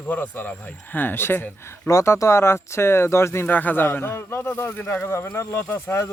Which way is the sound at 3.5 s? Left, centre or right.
Left.